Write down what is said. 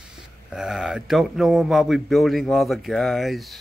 I don't know if I'll be building all the guys.